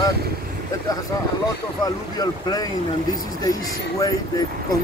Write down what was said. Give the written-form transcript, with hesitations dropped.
It has a lot of alluvial plain, and this is the easy way, the